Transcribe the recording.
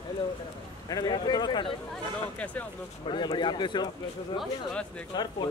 Madam यहाँ पे थोड़ा खड़ा। हेलो, कैसे हो आप लोग? बढ़िया बढ़िया, आप कैसे हो? बस देखो।